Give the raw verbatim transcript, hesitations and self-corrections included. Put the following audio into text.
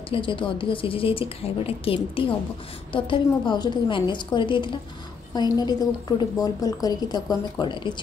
ଥିଲା, ଯେହେତୁ ଅଧିକ ସିଝି ଯାଇଛି, ଖାଇବାଟା କେମିତି ହେବ? ତଥାପି ମୋ ଭାଉଜ ତାକୁ ମ୍ୟାନେଜ୍ କରିଦେଇଥିଲା। ଫାଇନାଲି ତାକୁ ଗୋଟେ ଗୋଟେ ବଲ୍ ବଲ୍ କରିକି ତାକୁ ଆମେ କଡ଼ାରେ।